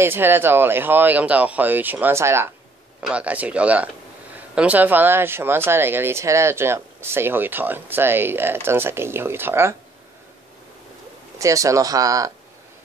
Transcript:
列車咧就離開，咁就去荃灣西啦。咁啊介紹咗噶啦。咁相反咧，荃灣西嚟嘅列車咧進入4號月台，即係真實嘅2號月台啦。即係上落客。